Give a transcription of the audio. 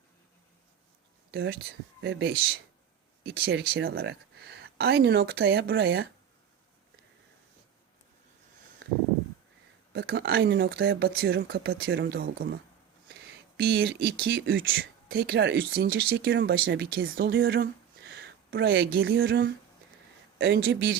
4 ve 5. İkişer ikişer alarak. Aynı noktaya buraya bakın aynı noktaya batıyorum, kapatıyorum dolgumu. 1 2 3. Tekrar 3 zincir çekiyorum, başına bir kez doluyorum. Buraya geliyorum. Önce bir